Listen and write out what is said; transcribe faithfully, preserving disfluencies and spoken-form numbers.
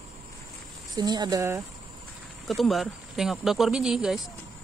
Sini ada ketumbar. Tengok, udah keluar biji guys.